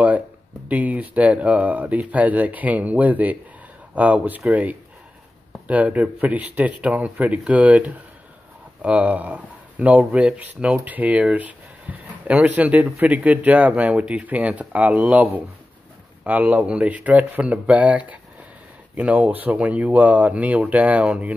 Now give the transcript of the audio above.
But these pads that came with it was great. They're pretty stitched on pretty good. No rips, no tears. Invershin did a pretty good job, man, with these pants. I love them. I love them. They stretch from the back, you know, so when you kneel down, you